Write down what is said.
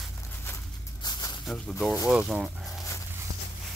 There's the door it was on it.